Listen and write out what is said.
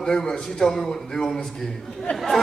To do, but she told me what to do on this gig. So.